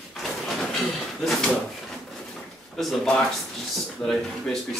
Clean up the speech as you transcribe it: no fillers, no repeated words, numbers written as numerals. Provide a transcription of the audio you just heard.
This is a box just that I basically